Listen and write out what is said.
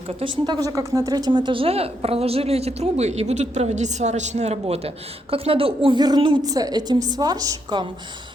Точно так же, как на третьем этаже проложили эти трубы и будут проводить сварочные работы. Как надо увернуться этим сварщикам.